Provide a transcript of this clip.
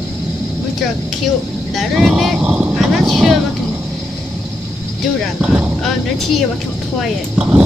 With a cute letter in it. I'm not sure if I can do that or not. Let's see if I can play it.